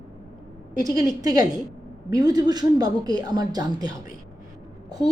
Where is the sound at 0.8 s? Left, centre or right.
Centre.